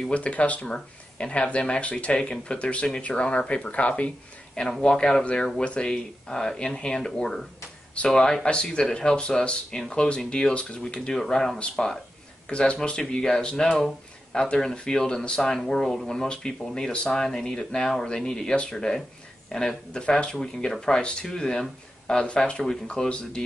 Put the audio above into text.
With the customer and have them actually take and put their signature on our paper copy and walk out of there with a in-hand order. So I see that it helps us in closing deals because we can do it right on the spot. Because as most of you guys know, out there in the field in the sign world, when most people need a sign, they need it now or they need it yesterday. And the faster we can get a price to them, the faster we can close the deal.